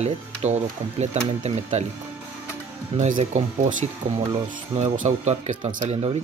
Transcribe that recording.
Todo completamente metálico. No es de composite como los nuevos AutoArt que están saliendo ahorita.